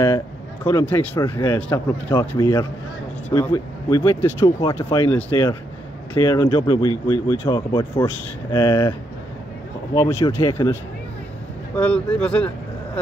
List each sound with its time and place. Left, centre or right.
0.7 s speech: centre
9.9 s speech: centre